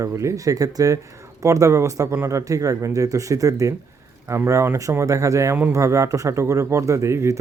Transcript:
বলি, সেক্ষেত্রে পর্দা ব্যবস্থাপনাটা ঠিক রাখবেন। যেহেতু শীতের দিন, আমরা অনেক সময় দেখা যায় এমনভাবে আটো সাটো করে পর্দা দিই, ভিতরে।